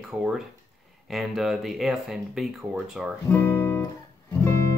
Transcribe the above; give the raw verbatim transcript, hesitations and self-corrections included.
Chord, and uh, the F and B chords are.